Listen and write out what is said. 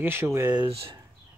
The issue is